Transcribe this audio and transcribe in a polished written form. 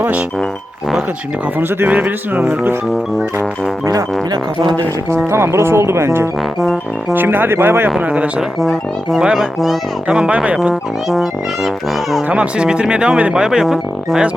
Yavaş. Bakın şimdi kafanıza devirebilirsiniz onları. Dur. Mila, Mila kafana devirecek. Tamam, burası oldu bence. Şimdi hadi bay bay yapın arkadaşlara. Bay bay. Tamam, bay bay yapın. Tamam, siz bitirmeye devam edin. Bay bay yapın. Ayaz.